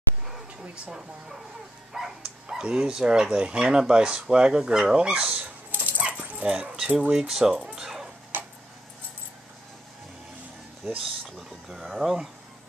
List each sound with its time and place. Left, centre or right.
0.7 s speech: centre
5.7 s dog: right
6.0 s dog: right
6.9 s speech: right
7.2 s speech: centre
7.6 s dog: centre
8.3 s a sound: right
11.7 s speech: centre